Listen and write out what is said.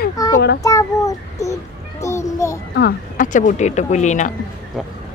ആ അച്ഛ പൂട്ടിയിട്ടു പുലീന.